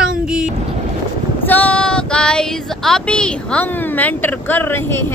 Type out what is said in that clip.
आऊंगी। So guys अभी हम एंटर कर रहे हैं।